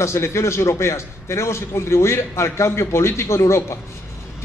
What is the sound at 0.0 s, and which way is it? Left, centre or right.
A man's voice, left.